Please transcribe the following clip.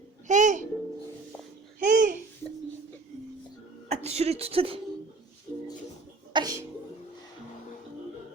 Hey. Hey. Hadi şurayı tut hadi. Ay.